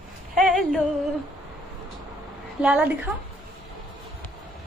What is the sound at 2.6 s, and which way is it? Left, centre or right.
Speech, centre.